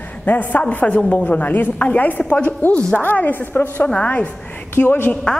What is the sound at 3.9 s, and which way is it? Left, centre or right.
Speech, left.